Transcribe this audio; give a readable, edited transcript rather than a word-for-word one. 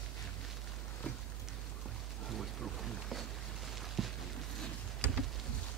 Aguas profundas.